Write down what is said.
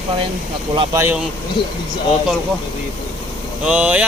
Pa rin at wala pa yung utol ko. So, yan.